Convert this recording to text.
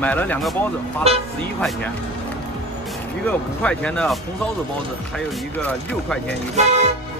买了两个包子，花了11块钱，一个5块钱的红烧肉包子，还有一个6块钱一个。